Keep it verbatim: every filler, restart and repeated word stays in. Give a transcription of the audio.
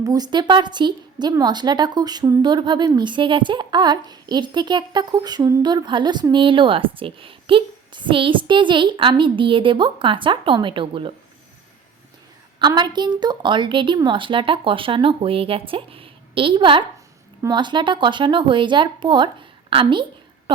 বুঝতে পারছি যে মশলাটা খুব সুন্দরভাবে মিশে গেছে আর এর থেকে একটা খুব সুন্দর ভালো স্মেলও আসছে। ঠিক সেই স্টেজেই আমি দিয়ে দেব কাঁচা টমেটোগুলো। আমার কিন্তু অলরেডি মশলাটা কষানো হয়ে গেছে। এইবার মশলাটা কষানো হয়ে যাওয়ার পর আমি।